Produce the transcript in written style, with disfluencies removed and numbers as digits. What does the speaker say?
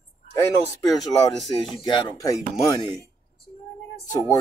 Ain't no spiritual law that says you gotta pay money to work.